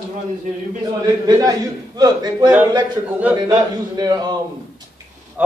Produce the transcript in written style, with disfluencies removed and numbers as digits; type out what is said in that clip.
Run is here. You No, they're not using. Look, they play with electrical, but they're not using their.